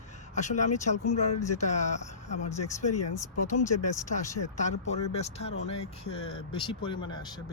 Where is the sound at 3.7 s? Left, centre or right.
Left.